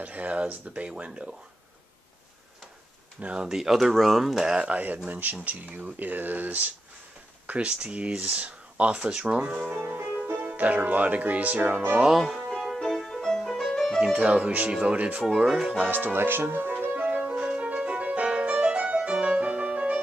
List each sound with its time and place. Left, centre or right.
0.0 s speech: right
3.2 s speech: right
3.4 s speech: centre
4.7 s speech: right
7.4 s speech: right
12.1 s music: centre
14.1 s speech: right
15.2 s speech: centre
15.9 s speech: right
16.9 s music: right